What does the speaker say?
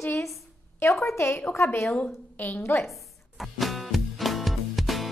Diz "eu cortei o cabelo" em inglês?